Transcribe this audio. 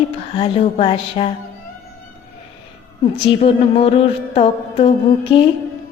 ভালোবাসা। জীবন মরুর তপ্ত বুকে।